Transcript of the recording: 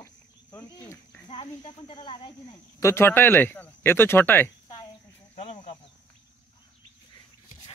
10 मिनिटं पण त्याला लागायची नाही. तो छोटा आहे लय, हे तो छोटा आहे. काय आहे त्याच्यात? चला मग कापू.